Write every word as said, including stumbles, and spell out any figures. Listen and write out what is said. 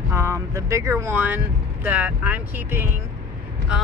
Um, the bigger one that I'm keeping,